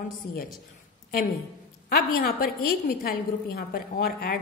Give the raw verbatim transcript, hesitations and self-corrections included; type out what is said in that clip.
C H M A. अब यहाँ पर एक मिथाइल ग्रुप यहाँ पर और ऐड।